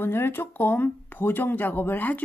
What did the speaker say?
부분을 조금 보정 작업을 해주.